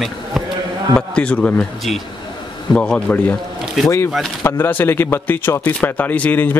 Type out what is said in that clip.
32 रुपए में। जी। बहुत बढ़िया। वही 15 से लेके 32, 34, 45 ये रेंज में।